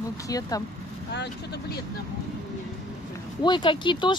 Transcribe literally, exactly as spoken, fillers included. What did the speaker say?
Букетом. А что-то бледно. Ой, какие тоже.